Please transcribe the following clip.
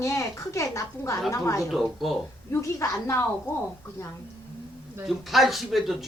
크게 나쁜 거 안 나쁜 것도 나와요. 없고. 유기가 안 나오고 그냥. 네. 지금 80에도.